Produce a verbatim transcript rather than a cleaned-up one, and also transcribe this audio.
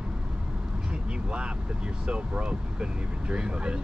You laugh because you're so broke you couldn't even dream of it.